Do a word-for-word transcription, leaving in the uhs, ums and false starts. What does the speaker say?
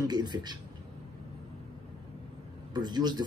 Infection produced.